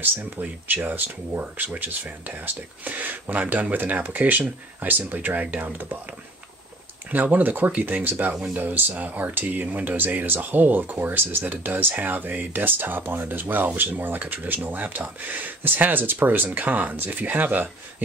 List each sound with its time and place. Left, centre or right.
0.0 s speech: right
7.1 s speech: right